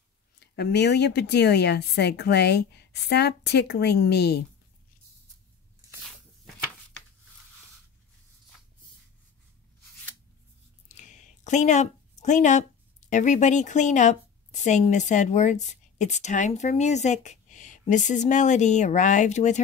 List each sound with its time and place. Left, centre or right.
0.4 s speech: left
10.9 s a sound: left
13.1 s a woman's voice: left